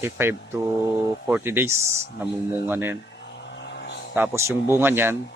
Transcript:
35 to 40 days, namumunga na yan. Tapos yung bunga niyan,